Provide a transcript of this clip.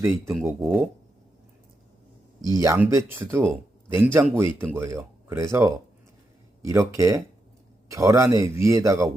있던 거고, 이 양배추도 냉장고에 있던 거예요. 그래서 이렇게 계란의 위에다가.